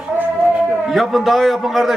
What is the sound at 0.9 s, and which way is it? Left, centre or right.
A man's voice, centre.